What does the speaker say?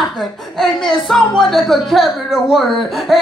Amen. Someone that could carry the word.